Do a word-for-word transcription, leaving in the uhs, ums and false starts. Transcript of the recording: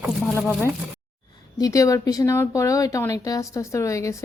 খুব ভালোভাবে। দ্বিতীয়বার পিষে নেওয়ার পরেও এটা অনেকটা আস্তে আস্তে রয়ে গেছে।